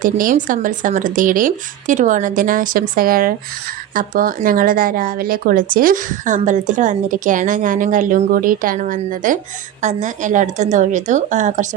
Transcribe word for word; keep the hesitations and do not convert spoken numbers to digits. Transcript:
ത്തിന്റെയും സമ്പൽ സമൃദ്ധിയുടെയും തിരുവോണദിനാശംസകൾ. അപ്പോൾ ഞങ്ങളിതാ രാവിലെ കുളിച്ച് അമ്പലത്തിൽ വന്നിരിക്കുകയാണ്. ഞാനും കല്ലും കൂടിയിട്ടാണ് വന്നത്. വന്ന് എല്ലായിടത്തും തൊഴുതു. കുറച്ച്.